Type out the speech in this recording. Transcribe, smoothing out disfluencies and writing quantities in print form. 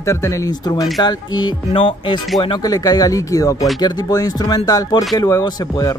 Meterte en el instrumental y no es bueno que le caiga líquido a cualquier tipo de instrumental porque luego se puede